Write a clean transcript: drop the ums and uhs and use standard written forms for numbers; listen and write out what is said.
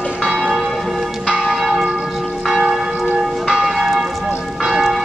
(no speech)